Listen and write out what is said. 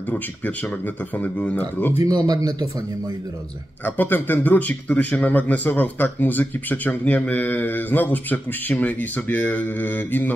Drucik, pierwsze magnetofony były na drut. Mówimy o magnetofonie, moi drodzy. A potem ten drucik, który się namagnesował w takt muzyki, przeciągniemy, znowuż przepuścimy i sobie inną